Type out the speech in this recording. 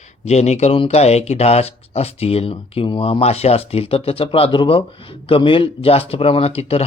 जेणेकरून काय आहे की डास असतील किंवा माश्या असतील तर त्याचा प्रादुर्भाव कमी होईल, जास्त प्रमाणात तिथं.